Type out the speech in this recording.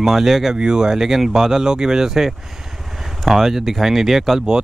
हिमालय का व्यू है, लेकिन बादलों की वजह से आज दिखाई नहीं दिया। कल बहुत।